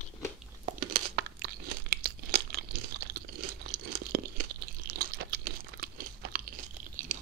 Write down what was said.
(no speech)